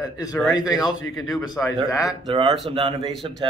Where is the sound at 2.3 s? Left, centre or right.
Centre.